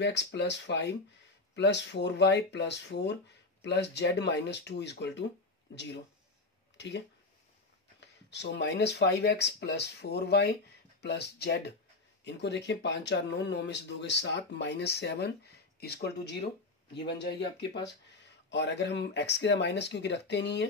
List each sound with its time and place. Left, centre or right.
0.0 s speech: left
8.0 s speech: left